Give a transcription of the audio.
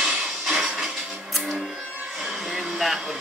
And that would